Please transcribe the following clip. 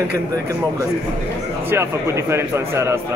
Când mă opresc. Ce a făcut diferența în seara asta?